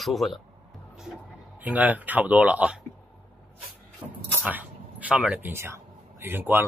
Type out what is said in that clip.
舒服的，应该差不多了啊。看上面的冰箱已经关了。